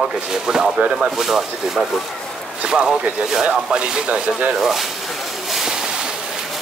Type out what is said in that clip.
块钱分，后壁你莫分咯，这对莫分。100块钱就喺红班已经当先生落啊。